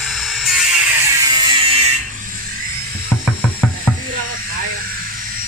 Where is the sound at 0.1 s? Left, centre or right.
Centre.